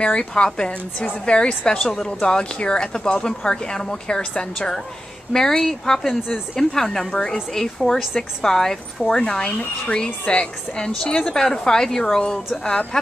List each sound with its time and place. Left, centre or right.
0.0 s a woman's voice: centre
10.9 s speech: centre